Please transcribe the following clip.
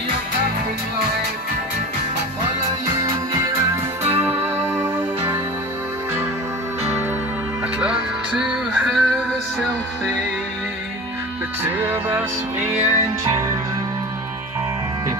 Your perfect life, I follow you near and far. I'd love to have a selfie, the two of us, me and you.